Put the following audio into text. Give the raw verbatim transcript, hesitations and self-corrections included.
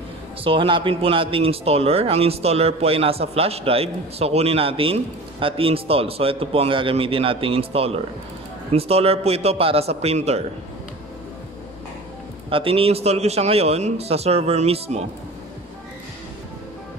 So hanapin po natin installer. Ang installer po ay nasa flash drive. So kunin natin at i-install. So ito po ang gagamitin nating installer. Installer po ito para sa printer. At ini-install ko siya ngayon sa server mismo.